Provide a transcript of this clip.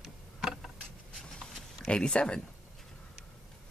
87.